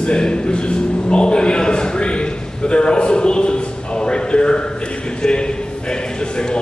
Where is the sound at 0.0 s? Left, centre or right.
Left.